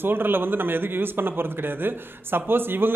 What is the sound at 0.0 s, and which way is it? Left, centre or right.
A man's voice, right.